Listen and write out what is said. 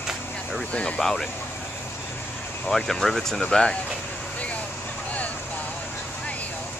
Everything about it. I like them rivets in the back.